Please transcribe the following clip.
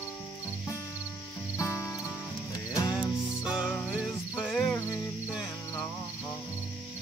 The answer is buried in our heart.